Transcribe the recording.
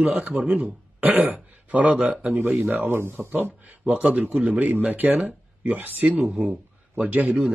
أكبر منه. فأراد أن يبين عمر بن الخطاب وقدر كل امرئ ما كان يحسنه، والجاهلون.